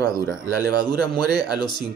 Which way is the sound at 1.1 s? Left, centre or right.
Right.